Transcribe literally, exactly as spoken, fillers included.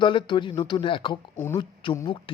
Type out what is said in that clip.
দলের তৈরি নতুন একক অণুচুম্বকটি।